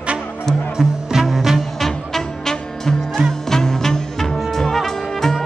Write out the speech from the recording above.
(no speech)